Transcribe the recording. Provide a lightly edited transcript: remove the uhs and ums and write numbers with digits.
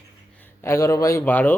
11 by 12।